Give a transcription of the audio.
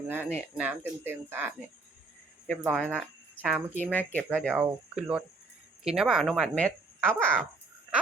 แล้วเนี่ยน้ำเต็มๆสะอาดเนี่ย เรียบร้อยละชามเมื่อกี้แม่เก็บแล้วเดี๋ยวเอาขึ้นรถ กินนะเปล่านมอัดเม็ด เอาเปล่า